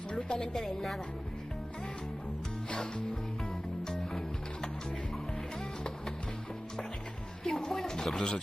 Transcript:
Absolutamente de nada. Dobrze, że